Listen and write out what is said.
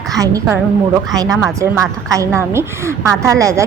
খাইনি, কারণ মুড়ো খাই না, মাছের মাথা খাই না আমি, মাথা লেজা।